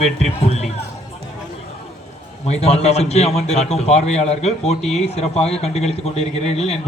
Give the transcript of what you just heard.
வெற்றி புள்ளி. மைதானத்தை சுற்றி அமர்ந்திருக்கும் பார்வையாளர்கள் போட்டியை சிறப்பாக கண்டுகளித்துக் கொண்டிருக்கிறீர்கள்.